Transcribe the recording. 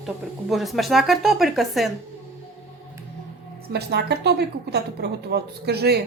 Картопельку. Боже, смачна картопелька, син. Смачна картопельку, яку тато приготував, то скажи.